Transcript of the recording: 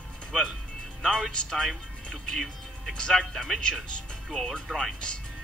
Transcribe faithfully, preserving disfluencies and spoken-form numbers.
Well, now it's time to give exact dimensions to our drawings.